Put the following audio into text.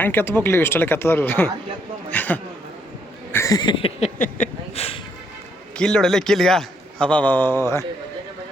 ಹೆಂಗೆ ಕೆತ್ತಬೇಕ್ಲಿ ಇಷ್ಟೆಲ್ಲ ಕೆತ್ತದಾರು. ಕಿಲ್ ನೋಡಲ್ಲ ಕಿಲ್ಗ ಅಬ್ಬಾ.